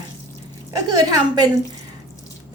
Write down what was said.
ก็คือทำเป็น